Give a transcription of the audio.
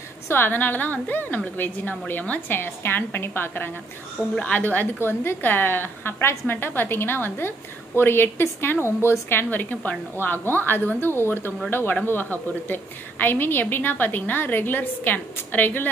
So அதனால தான் வந்து நம்மளுக்கு வெஜினா மூலியமாக ஸ்கேன் பண்ணி பார்க்குறாங்க. அதுக்கு வந்து அப்ராக்சிமேட்டாக பார்த்தீங்கன்னா வந்து ஒரு 8 ஸ்கேன் 9 ஸ்கேன் வரைக்கும் ஆகும். அது வந்து ஒவ்வொருத்தவங்களோட உடம்பு வகை பொறுத்து. ஐ மீன் எப்படின்னா பார்த்தீங்கன்னா ரெகுலர் ஸ்கேன்,